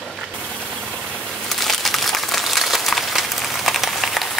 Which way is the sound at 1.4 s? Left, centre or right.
Centre.